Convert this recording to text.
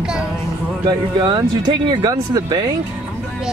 Got your guns? You're taking your guns to the bank?